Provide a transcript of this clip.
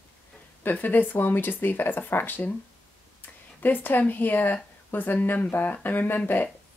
But for this one, we just leave it as a fraction. This term here was a number, and remember,